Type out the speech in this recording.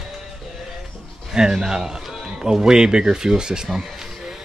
And a way bigger fuel system.